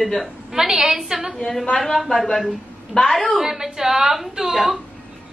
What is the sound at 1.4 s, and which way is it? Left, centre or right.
Speech, centre.